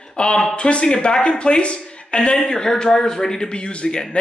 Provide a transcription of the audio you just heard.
Twisting it back in place, and then your hair dryer is ready to be used again.